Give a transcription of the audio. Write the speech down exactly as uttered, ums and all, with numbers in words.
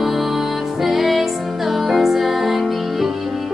Face and those I meet.